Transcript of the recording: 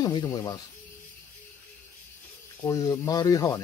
でもいいと思います。こういう丸い刃はね。